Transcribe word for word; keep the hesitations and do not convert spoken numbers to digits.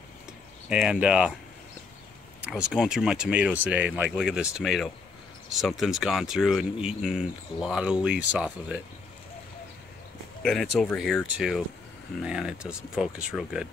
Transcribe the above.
And uh, I was going through my tomatoes today, and like, look at this tomato. Something's gone through and eaten a lot of the leaves off of it. And it's over here too. Man, it doesn't focus real good.